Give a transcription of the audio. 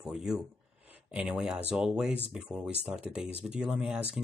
for you. Anyway, as always, before we start today's video, let me ask you.